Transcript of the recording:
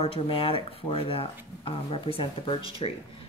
Dramatic for the represent the birch tree.